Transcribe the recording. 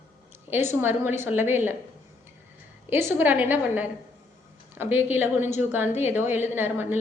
இயேசு மறுமொழி சொல்லவே இல்லை. இயேசுபிரான் என்ன பண்ணார்? அப்படியே கீழே குனிஞ்சு உட்காந்து ஏதோ எழுதினார் மண்ணில்.